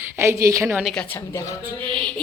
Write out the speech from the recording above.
এই যে এখানে অনেক আছে, আমি দেখাচ্ছি।